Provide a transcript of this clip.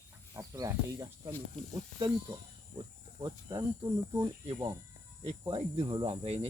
আপনারা এই গাছটা নতুন, অত্যন্ত অত্যন্ত নতুন এবং এই কয়েকদিন হলো আমরা এনে।